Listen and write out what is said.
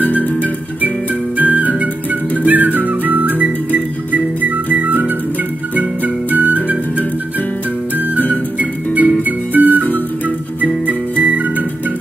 (no speech)